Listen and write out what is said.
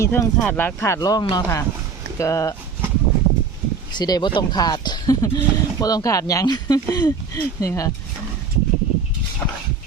มีเทิงถาดหลักถาดรองเนาะค่ะ ก็ สิได้บ่ต้องขาด บ่ต้องขาดหยัง นี่ค่ะ